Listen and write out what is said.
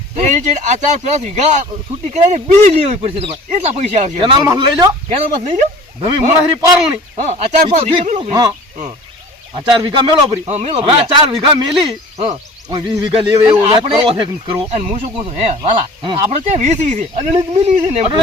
તો એની ચેડ આ 4-5 વીઘા છૂટી કરાવીને બીજી લેવી પડશે તમારે, એટલા પૈસા આવશે. કેનાલમાં લઈ લો. કેનાલમાં લઈ લો. જમી મળે પારવણી. હા, આ 4-5 વીઘા મેલો પરી. હા. હા. આ 4 વીઘા મેલો પરી. હા, મેલો. હવે આ 4 વીઘા મેલી. હા. ઓય 20 વીઘા લેવે એવો વેચ કરવો છે કે નથી કરવો? અને હું શું કહું છું, હે વાલા, આપણે ત્યાં વેચવી છે અને જ મેલવી છે ને એમ.